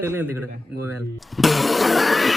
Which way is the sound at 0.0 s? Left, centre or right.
Centre.